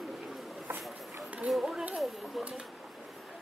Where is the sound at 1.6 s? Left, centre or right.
Centre.